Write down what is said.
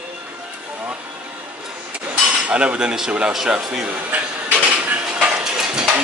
I never done this shit without straps neither. But.